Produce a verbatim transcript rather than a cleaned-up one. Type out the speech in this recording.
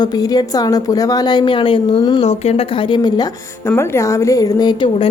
Periods ആണ്, പുലവാലായ്മയാണ് എന്നൊന്നും നോക്കേണ്ട കാര്യമില്ല. നമ്മൾ രാവിലെ എഴുന്നേറ്റ് ഉടനെ.